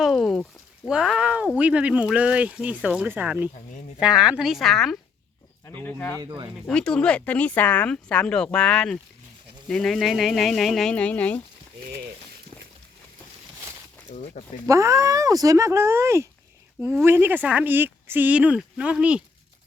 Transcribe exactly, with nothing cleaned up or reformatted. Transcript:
วว้าวอุ้ยมันเป็นหมู่เลย นี่สองหรือสามนี่ ทางนี้มี สามทางนี้สาม ตูมนี่ด้วย อุ้ยตูมด้วยทางนี้สามสามดอกบานไหนไหนไหนไหนไหนไหนไหนไหนไหน เออแต่เป็น ว้าวสวยมากเลยอุ้ยนี่ก็สามอีกสี่นุ่นเนาะนี่